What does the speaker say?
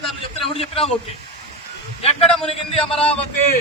చెప్తారు, ఎవరు చెప్పినా ఓకే. ఎక్కడ మునిగింది అమరావతి?